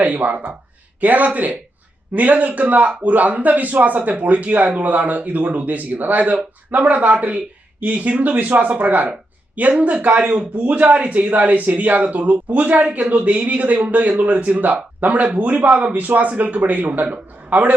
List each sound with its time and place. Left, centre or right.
0.0 s a man's voice: right